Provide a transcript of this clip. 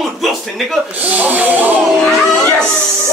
Wilson, nigga. Yes.